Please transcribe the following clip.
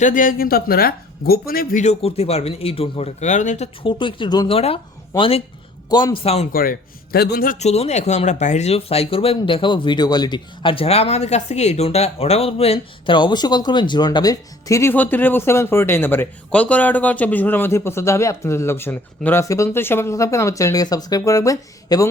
এটা দিয়ে কিন্তু আপনারা গোপনে ভিডিও করতে পারবেন এই ড্রোন ক্যামেরা, কারণ এটা ছোটো একটি ড্রোন ক্যামেরা, অনেক কম সাউন্ড করে। তাহলে বন্ধুরা চলুন এখন আমরা বাইরে যাবো, ফ্লাই করবো এবং দেখাবো ভিডিও কোয়ালিটি। আর যারা আমাদের কাছ থেকে এই ড্রোনটা অর্ডার করবেন তারা অবশ্যই কল করবেন 01883437748 নাম্বারে। কল করে অর্ডার করার 24 ঘন্টার মধ্যে পৌঁছাতে হবে আপনাদের লোকেশনে। বন্ধুরা আজকে পর্যন্ত সবাই ভালো থাকবেন, আমার চ্যানেলটাকে সাবস্ক্রাইব করে রাখবেন এবং।